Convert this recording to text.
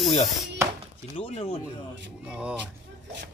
Ui giời, chín lũn luôn. Rồi.